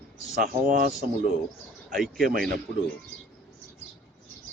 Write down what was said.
సహవాసములో ఐక్యమైనప్పుడు.